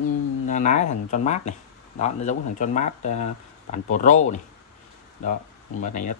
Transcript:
Nái thằng Tronsmart này. Đó, nó giống thằng Tronsmart bản Pro này. Đó, nhưng mà này nó.